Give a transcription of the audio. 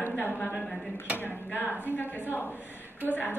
아름다운 음악을 만드는 길이 아닌가 생각해서 그것을 아주.